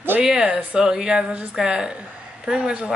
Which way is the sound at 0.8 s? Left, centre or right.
Centre.